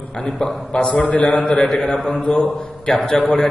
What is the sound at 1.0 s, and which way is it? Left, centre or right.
Speech, left.